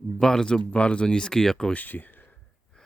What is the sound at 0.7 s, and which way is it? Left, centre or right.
Speech, left.